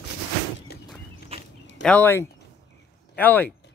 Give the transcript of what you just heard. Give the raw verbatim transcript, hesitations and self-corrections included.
Ellie. Ellie.